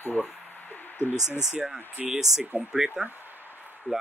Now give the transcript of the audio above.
Por tu licencia que se completa.